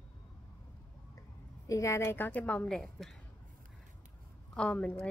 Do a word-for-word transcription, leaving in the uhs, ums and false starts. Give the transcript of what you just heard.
Đi ra đây có cái bông đẹp nè. Ô, mình quay.